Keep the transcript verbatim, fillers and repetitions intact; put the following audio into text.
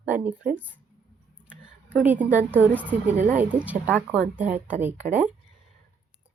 ಬನ್ನಿ ಫ್ರೆಂಡ್ಸ್. ನೋಡಿ, ಇದು ನಾನು ತೋರಿಸ್ತಿದ್ದೀನಲ್ಲ, ಇದು ಚಟಾಕು ಅಂತ ಹೇಳ್ತಾರೆ ಈ ಕಡೆ.